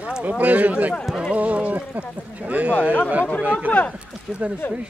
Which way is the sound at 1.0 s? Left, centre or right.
Centre.